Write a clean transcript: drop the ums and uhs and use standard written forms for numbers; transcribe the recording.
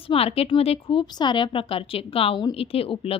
मार्केटमध्ये खूप साऱ्या प्रकारचे गाऊन इथे उपलब्ध.